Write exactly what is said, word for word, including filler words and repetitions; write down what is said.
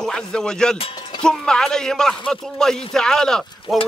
عز وجل، ثم عليهم رحمة الله تعالى.